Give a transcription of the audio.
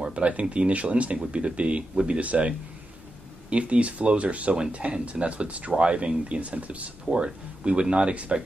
But I think the initial instinct would be to say, if these flows are so intense and that's what's driving the incentive support, we would not expect